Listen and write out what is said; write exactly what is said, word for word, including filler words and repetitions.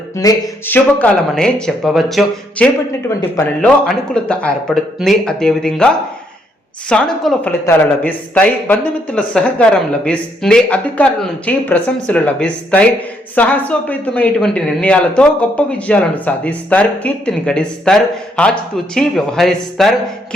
శుభకాలం అనే చెప్పవచ్చు. చేపట్టినటువంటి పనుల్లో అనుకూలత ఏర్పడుతుంది. అదేవిధంగా సానుకూల ఫలితాలు లభిస్తాయి. బంధుమిత్రుల సహకారం లభిస్తుంది. అధికారుల నుంచి ప్రశంసలు లభిస్తాయి. సాహసోపేతమైనటువంటి నిర్ణయాలతో గొప్ప విజయాలను సాధిస్తారు. కీర్తిని గడిస్తారు. ఆచితూచి వ్యవహరిస్తారు.